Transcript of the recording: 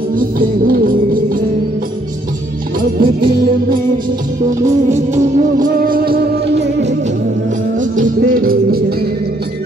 से हुई है। अब दिल में तुम ही तुम हो, ये जान भी तेरी है।